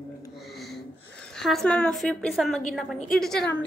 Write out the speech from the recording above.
खासमा म 50सम्म गिन्न पनि एडिटर राम्रो।